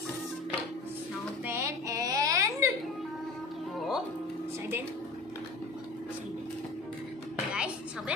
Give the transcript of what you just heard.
Open and oh, side. Guys, open.